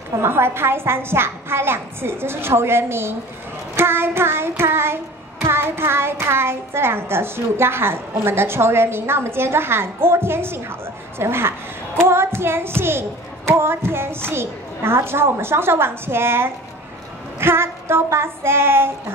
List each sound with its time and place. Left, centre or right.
0.2 s child singing: right